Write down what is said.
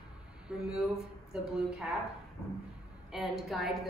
Remove the blue cap and guide the